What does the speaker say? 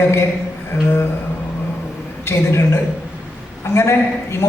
ഒക്കെ ചെയ്തിട്ടുണ്ട്. അങ്ങനെ.